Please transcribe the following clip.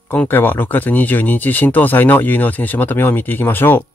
今回は6月22日新搭載の有能選手まとめを見ていきましょう。